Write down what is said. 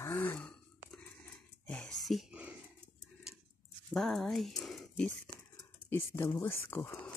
See. Bye. This is the Bosco.